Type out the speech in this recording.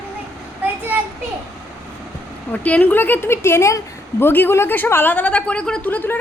হয়েছে রাখবে। ও ট্রেনগুলোকে তুমি ট্রেনের বগিগুলোকে সব আলাদা আলাদা করে করে তুলে তুলে।